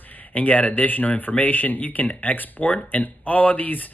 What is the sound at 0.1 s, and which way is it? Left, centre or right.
Speech, left.